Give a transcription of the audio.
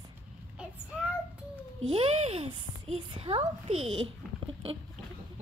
It's healthy. Yes, it's healthy.